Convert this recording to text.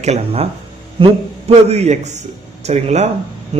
வைக்கலன்னா 30x, சரிங்களா?